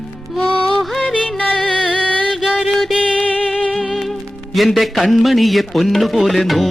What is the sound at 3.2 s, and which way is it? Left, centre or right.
Music, left.